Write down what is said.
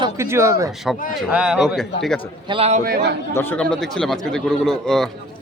সবকিছু হবে। সব কিছু। ওকে, ঠিক আছে। খেলা হবে। দর্শক, আমরা দেখছিলাম আজকে যে গরুগুলো।